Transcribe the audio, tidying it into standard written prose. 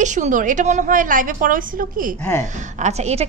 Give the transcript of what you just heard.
সুন্দর। এটা মনে হয় লাইভে পরা হয়েছিল কি? হ্যাঁ। আচ্ছা, এটা।